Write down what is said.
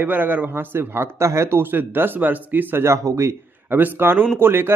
अगर वहां से भागता है तो उसे 10 वर्ष की सजा होगी। अब इस कानून को लेकर।